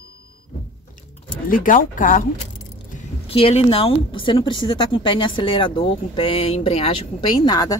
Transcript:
Ligar o carro, que ele não, você não precisa estar com o pé em acelerador, com o pé em embreagem, com o pé em nada.